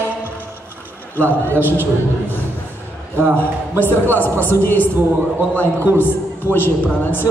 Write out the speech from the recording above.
Ладно, я шучу. Мастер-класс по судейству, онлайн-курс позже проанонсирую.